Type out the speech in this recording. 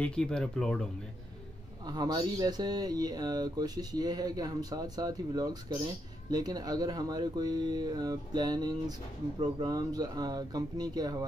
एक ही पर अपलोड होंगे। हमारी वैसे ये कोशिश ये है कि हम साथ साथ ही व्लॉग्स करें, लेकिन अगर हमारे कोई plannings, programmes company के हवाले।